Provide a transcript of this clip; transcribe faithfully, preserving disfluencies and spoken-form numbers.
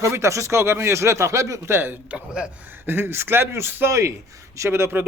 Kobieta wszystko ogarnuje, żyleta, chleb, te, sklep już stoi. Dzisiaj będę.